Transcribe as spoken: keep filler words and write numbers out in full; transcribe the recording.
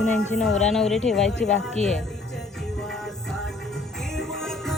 यांची नवरा नवरी ठेवायची बाकी आहे.